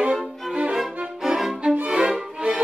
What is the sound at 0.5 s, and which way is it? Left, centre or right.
Music, right.